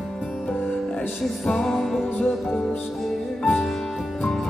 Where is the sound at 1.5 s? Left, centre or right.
Centre.